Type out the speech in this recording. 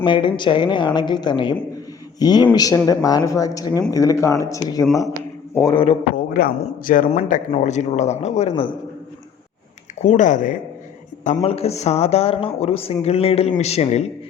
Made in China ആണെങ്കിൽ തന്നെയും ഈ മിഷന്റെ മാനുഫാക്ചറിങ്ങും ഇതിൽ കാണിച്ചിരിക്കുന്ന ഓരോരോ പ്രോഗ്രാമും ജർമ്മൻ ടെക്നോളജിയിലുള്ളതാണ് വരുന്നത്. കൂടാതെ നമ്മൾക്ക് സാധാരണ ഒരു സിംഗിൾ നീഡിൽ മെഷീനിൽ